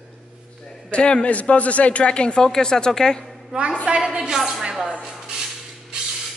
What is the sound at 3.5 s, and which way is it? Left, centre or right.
Speech, right.